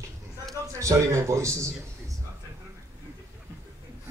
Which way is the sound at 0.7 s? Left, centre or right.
Right.